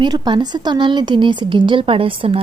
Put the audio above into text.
మీరు పనస తొనల్ని తినేసి గింజలు పడేస్తున్నారు.